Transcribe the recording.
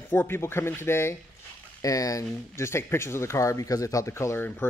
Four people come in today and just take pictures of the car because they thought the color in person.